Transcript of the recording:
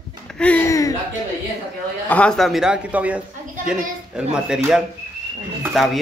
Mira qué belleza quedó ya. Ajá, hasta mira, aquí todavía tiene el material. Está bien.